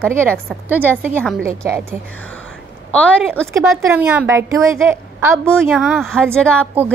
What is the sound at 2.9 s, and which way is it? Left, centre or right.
Speech, centre.